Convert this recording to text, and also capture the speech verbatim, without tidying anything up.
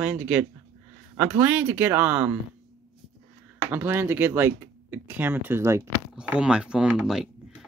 Planning to get, I'm planning to get, um, I'm planning to get, like, a camera to, like, hold my phone, like,